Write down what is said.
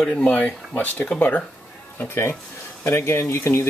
Put in my stick of butter, okay, and again you can either